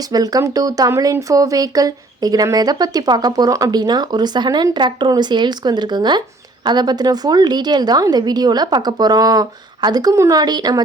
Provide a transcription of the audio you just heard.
Welcome to Tamil Info Vehicle. இன்றைக்கி நம்ம எதை பற்றி பார்க்க போகிறோம் அப்படின்னா, ஒரு second hand tractor ஒன்று சேல்ஸ்க்கு வந்திருக்குங்க. அதை பற்றின ஃபுல் டீட்டெயில் தான் இந்த வீடியோவில் பார்க்க போகிறோம். அதுக்கு முன்னாடி நம்ம